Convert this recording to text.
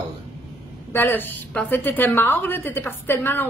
Ben là, je pensais que t'étais mort, là. T'étais parti tellement longtemps.